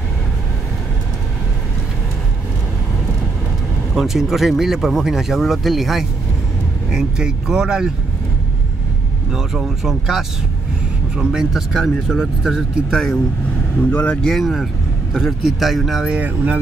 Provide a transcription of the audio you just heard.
Con 5 o 6 mil le podemos financiar un lote en Lehigh. En Cape Coral no son cash, son ventas cash. Mira, ese lote está cerquita de un dólar lleno, está cerquita de una